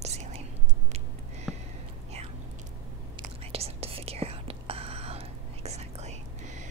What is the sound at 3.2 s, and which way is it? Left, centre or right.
Whispering, right.